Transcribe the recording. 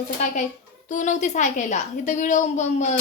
काय काय तू नव्हतीस ऐकायला इथं व्हिडिओ.